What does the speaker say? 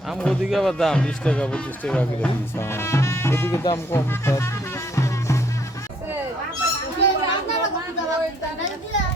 আম ওদিকে আবার দাম 20 টাকা 25 টাকা করে পিস। হ্যাঁ, এদিকে দাম কম।